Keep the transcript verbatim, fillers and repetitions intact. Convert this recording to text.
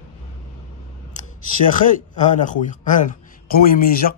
الشيخي أنا خويا أنا قويميجه.